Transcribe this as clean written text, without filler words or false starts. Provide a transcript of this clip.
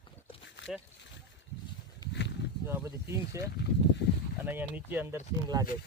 છે. જો આ બધી સિંગ છે અને અહીંયા નીચે અંદર સિંગ લાગે છે.